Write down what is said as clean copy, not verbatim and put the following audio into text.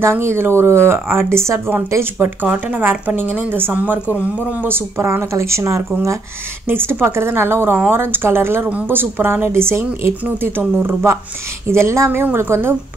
தாங்க இதில் ஒரு டிஸ்அட்வான்டேஜ். பட் காட்டனை வேர் பண்ணிங்கன்னா இந்த சம்மருக்கு ரொம்ப ரொம்ப சூப்பரான கலெக்ஷனாக இருக்குங்க. நெக்ஸ்ட்டு பார்க்குறது நல்லா ஒரு ஆரஞ்சு கலரில் ரொம்ப சூப்பரான டிசைன், 890 ரூபா. இது எல்லாமே உங்களுக்கு வந்து.